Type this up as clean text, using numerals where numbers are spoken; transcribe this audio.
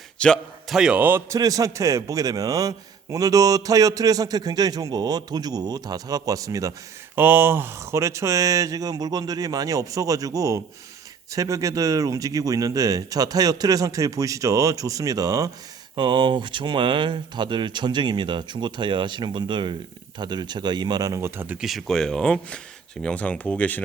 자, 타이어 트레드 상태 보게 되면 오늘도 타이어 트레드 상태 굉장히 좋은 거 돈 주고 다 사갖고 왔습니다. 거래처에 지금 물건들이 많이 없어가지고 새벽에들 움직이고 있는데, 자, 타이어 트레드 상태 보이시죠? 좋습니다. 정말 다들 전쟁입니다. 중고 타이어 하시는 분들 다들 제가 이 말하는 거 다 느끼실 거예요. 지금 영상 보고 계시는